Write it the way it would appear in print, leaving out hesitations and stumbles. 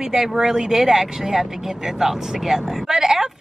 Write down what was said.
They really did actually have to get their thoughts together. But